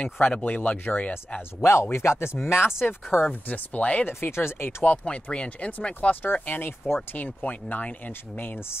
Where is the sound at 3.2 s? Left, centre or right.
Left.